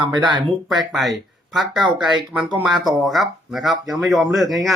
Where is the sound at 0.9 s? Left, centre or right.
Centre.